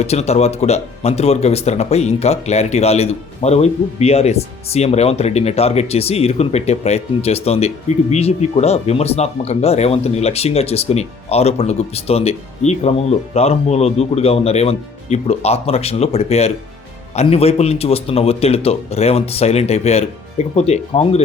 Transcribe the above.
వచ్చిన తర్వాత కూడా మంత్రివర్గ విస్తరణపై ఇంకా క్లారిటీ రాలేదు. మరోవైపు బీఆర్ఎస్ సీఎం రేవంత్ రెడ్డిని టార్గెట్ చేసి ఇరుకును పెట్టే ప్రయత్నం చేస్తోంది. ఇటు బీజేపీ కూడా విమర్శనాత్మకంగా రేవంత్ని లక్ష్యంగా చేసుకుని ఆరోపణలు గుప్పిస్తోంది. ఈ క్రమంలో ప్రారంభంలో దూకుడుగా ఉన్న రేవంత్ ఇప్పుడు ఆత్మరక్షణలో పడిపోయారు. అన్ని వైపుల నుంచి వస్తున్న ఒత్తిళ్లతో రేవంత్ సైలెంట్ అయిపోయారు. ఇకపోతే కాంగ్రెస్